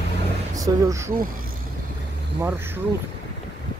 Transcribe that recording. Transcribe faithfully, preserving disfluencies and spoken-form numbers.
Совершу маршрут.